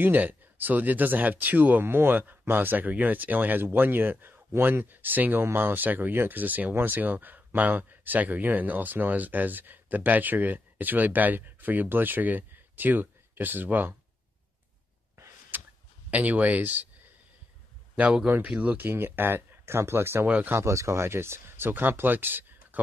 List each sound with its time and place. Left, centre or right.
0.0 s speech: right
15.5 s a sound: right
16.1 s speech: right
17.9 s speech: centre; by 20.2 s right
20.2 s speech: right
20.5 s speech: right